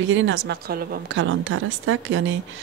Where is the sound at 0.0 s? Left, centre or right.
Right.